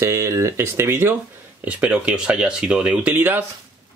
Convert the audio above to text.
Este vídeo, espero que os haya sido de utilidad.